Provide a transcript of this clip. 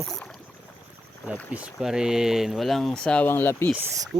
Lapis pa rin. Walang sawang lapis.